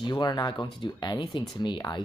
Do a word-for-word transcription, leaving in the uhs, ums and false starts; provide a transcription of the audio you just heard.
You are not going to do anything to me, I.